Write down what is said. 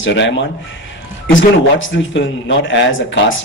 Rahman is going to watch this film not as a cast.